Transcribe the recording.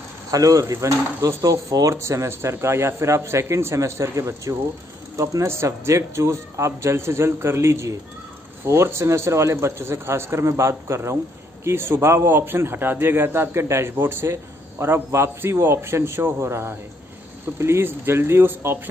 Hello everyone, दोस्तों fourth semester का या फिर आप सेकंड सेमेस्टर के बच्चे हो तो अपना सब्जेक्ट चूज़ आप जल्द से जल्द कर लीजिए। फोर्थ सेमेस्टर वाले बच्चों से खासकर मैं बात कर रहा हूँ कि सुबह वो ऑप्शन हटा दिया गया था आपके डैशबोर्ड से और अब वापसी वो ऑप्शन शो हो रहा है, तो प्लीज़ जल्दी उस ऑप्शन।